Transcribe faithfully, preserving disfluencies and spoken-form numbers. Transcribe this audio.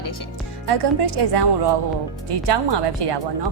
လဲရှင်။ အဲ Cambridge exam ကိုတော့ဟိုဒီကျောင်းမှာပဲဖြေတာပေါ့နော်။